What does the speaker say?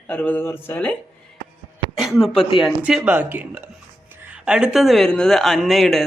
60 കുറച്ചാൽ 35 ബാക്കിയുണ്ട്. അടുത്തത് വരുന്നത് അന്നയുടെ.